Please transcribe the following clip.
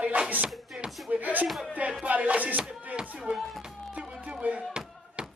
Like you slipped into it. She worked that body like she slipped into it. Do it, do it.